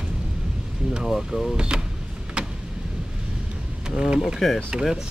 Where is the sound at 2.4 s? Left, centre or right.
Right.